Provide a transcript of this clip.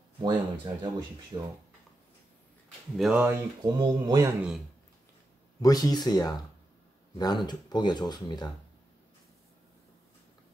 모양을 잘 잡으십시오. 매화의 고목 모양이 멋이 있어야 매화는 보기가 좋습니다.